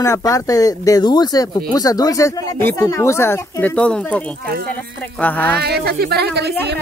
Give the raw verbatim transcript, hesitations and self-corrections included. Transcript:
Una parte de, de dulces, pupusas dulces y pupusas de todo un poco. Ajá. Ah, esa sí parece que la hicimos.